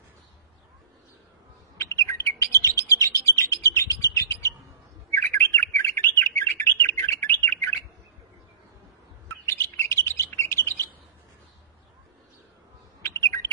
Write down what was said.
(no speech)